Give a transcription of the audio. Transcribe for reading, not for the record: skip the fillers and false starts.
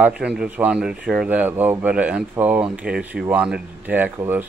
Watching, just wanted to share that little bit of info in case you wanted to tackle this.